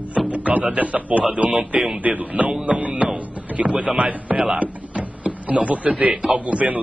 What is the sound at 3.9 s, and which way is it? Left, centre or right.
Speech, right.